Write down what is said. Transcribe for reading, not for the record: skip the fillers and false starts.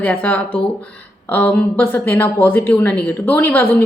असा तो बसत नाही ना पॉझिटिव्ह ना निगेटिव्ह, दोन्ही बाजूंनी.